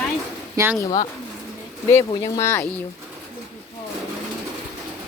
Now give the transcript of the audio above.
ยังอยู่บ่ เด้ผู้ยังมาอีกอยู่